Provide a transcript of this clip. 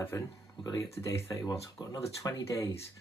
We've got to get to day 31, so I've got another 20 days.